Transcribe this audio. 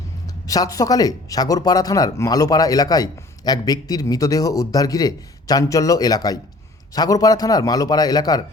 সাত সকালে সাগরপাড়া থানার মালোপাড়া এলাকায় এক ব্যক্তির মৃতদেহ উদ্ধার ঘিরে চাঞ্চল্য এলাকায়। সাগরপাড়া থানার মালোপাড়া এলাকার।